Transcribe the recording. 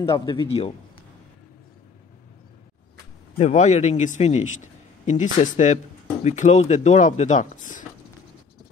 Of the video. The wiring is finished. In this step, we close the door of the ducts.